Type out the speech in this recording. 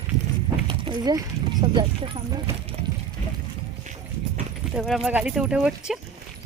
ওই যে সব যাচ্ছে সামনে। তো এবার আমরা গাড়িতে উঠে পড়ছি।